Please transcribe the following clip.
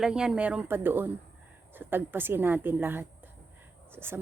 Lang yan, meron pa doon. So, tagpasin natin lahat. So,